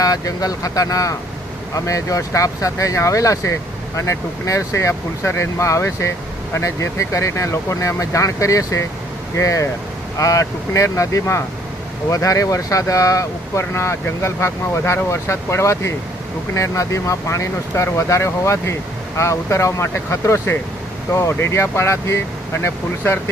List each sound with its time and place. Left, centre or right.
0.0 s speech: left